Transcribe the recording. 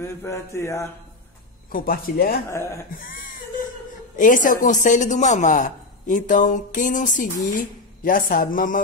Compartilhar. Compartilhar? É. Esse é o conselho do Mamá. Então, quem não seguir, já sabe, Mamá.